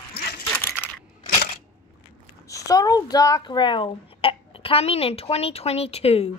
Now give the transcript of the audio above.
Sorrel Dark Rail, coming in 2022.